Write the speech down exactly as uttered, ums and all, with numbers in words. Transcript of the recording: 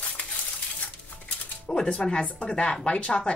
Oh, this one has, look at that, white chocolate.